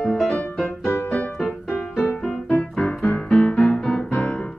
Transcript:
(no speech)